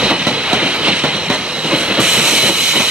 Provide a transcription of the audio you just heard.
(no speech)